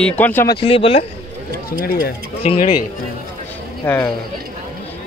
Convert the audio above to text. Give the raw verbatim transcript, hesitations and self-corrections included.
ये कौन सा मछली बोले? चिंगड़ी है। चिंगड़ी। हाँ।